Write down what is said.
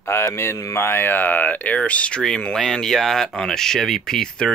I'm in my Airstream Landyacht on a Chevy P30